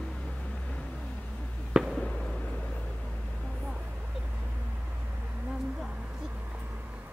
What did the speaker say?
なんで。